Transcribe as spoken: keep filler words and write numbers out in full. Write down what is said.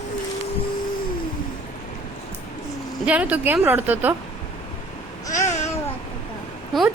જાનુ, તું કેમ રડતો તો? હું?